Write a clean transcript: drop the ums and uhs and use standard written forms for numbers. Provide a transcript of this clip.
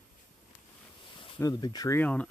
Look at the big tree on it.